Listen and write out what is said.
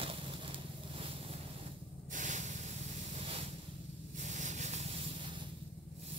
(no speech)